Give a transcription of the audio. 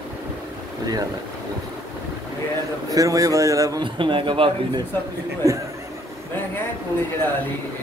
मुझे याद आया। फिर मुझे पता चला, मैं कहा भाभी ने। सब शुरू होया। मैं क्या पौने जेह्ड़ा अली।